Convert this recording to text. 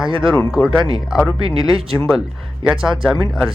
ग्राह्य धरून कोर्टाने आरोपी निलेश झिंबल याचा जामीन अर्ज.